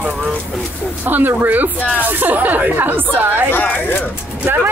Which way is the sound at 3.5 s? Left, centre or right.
Left.